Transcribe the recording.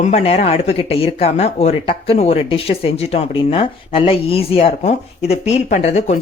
ரொம்ப நேரம் அடுப்புக்கிட்ட இருக்காம ஒரு டக்குன்னு ஒரு டிஷ்ஷு செஞ்சிட்டோம் அப்படின்னா நல்லா ஈஸியாக இருக்கும். இது பீல் பண்ணுறது கொஞ்சம்.